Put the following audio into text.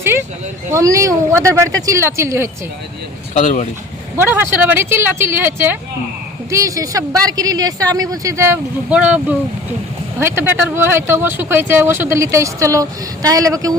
অমনি ওদের বাড়িতে চিল্লা চিল্লি হচ্ছে। কাদের বাড়ি? বড় ভাসুরের বাড়ি চিল্লা চিল্লি হয়েছে। দিয়ে সব বার কিনে নিয়ে এসে আমি বলছি যে বড় হয়তো বেটার বউ হয়তো অসুখ হয়েছে, ওষুধ নিতে এসেছিলো, তাহলে বাকি।